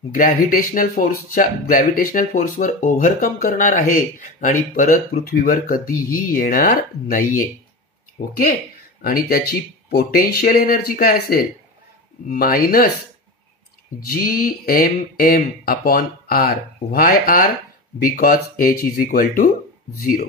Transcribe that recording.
Gravitational फोर्सवर overcome करणार आहे आणि परत पृथ्वीवर कधीही येणार नाहीये. ओके, आणि त्याची पोटेन्शियल एनर्जी काय असेल? Minus GMm upon R. Why R? Because h is equal to 0.